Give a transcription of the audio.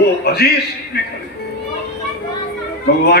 वो अजीज भी करे। भगवान।